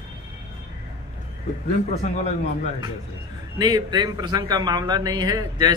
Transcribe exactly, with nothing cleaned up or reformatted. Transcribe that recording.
तो प्रेम प्रसंग वाला भी मामला है क्या सर? नहीं, प्रेम प्रसंग का मामला नहीं है। जैसे।